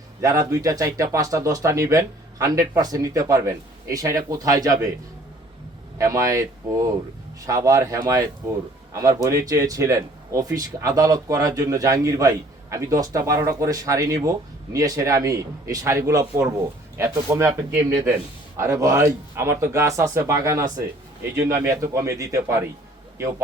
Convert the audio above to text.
যারা 2টা 4টা 5টা 10টা নেবেন 100% নিতে পারবেন। এই শাড়িটা কোথায় যাবে? হেমায়েতপুর, সাভার হেমায়েতপুর। আমার বোনে চেয়েছিলেন অফিস আদালত করার জন্য, জাহাঙ্গীর ভাই আমি 10টা 12টা করে শাড়ি নিব, নিয়ে সেরে আমি এই শাড়িগুলো পরবো, এত কমে আপনি কেমনে দেন? আরে ভাই আমার তো গাছ আছে, বাগান আছে, এই জন্য আমি এত কমে দিতে পারি। কেউ।